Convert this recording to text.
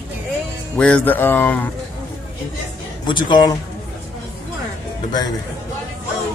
Where's the, what you call him? What? The baby.